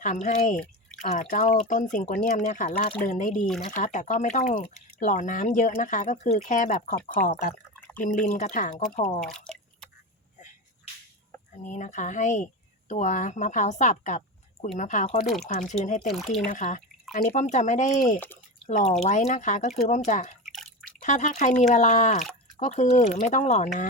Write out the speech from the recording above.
ทำให้ เจ้าต้นซิงโกเนียมเนี่ยค่ะรากเดินได้ดีนะคะ แต่ก็ไม่ต้องหล่อน้ำเยอะนะคะ ก็คือแค่แบบขอบๆแบบริมๆกระถางก็พอ อันนี้นะคะให้ตัวมะพร้าวสับกับขุยมะพร้าวเขาดูดความชื้นให้เต็มที่นะคะ อันนี้ป้อมจะไม่ได้หล่อไว้นะคะ ก็คือป้อมจะ ถ้าใครมีเวลาก็คือไม่ต้องหล่อน้